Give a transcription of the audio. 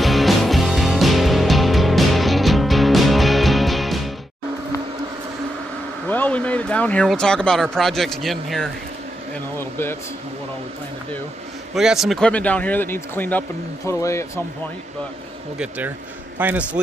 Well, we made it down here. We'll talk about our project again here in a little bit, what all we plan to do. We got some equipment down here that needs cleaned up and put away at some point, but we'll get there. Pinus.